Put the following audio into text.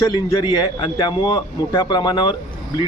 Injury आहे आणि त्यामुळं मोठ्या प्रमाणावर ब्लीड.